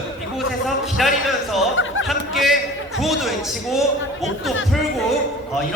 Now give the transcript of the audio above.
이곳에서 기다리면서 함께 구호도 외치고 목도 풀고.